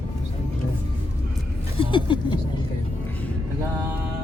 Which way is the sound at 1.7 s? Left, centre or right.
Left.